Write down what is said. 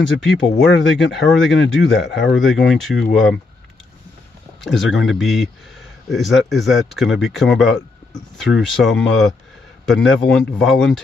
Of people. What are they going? How are they going to do that? How are they going to? Is there going to be? Is that going to come about through some benevolent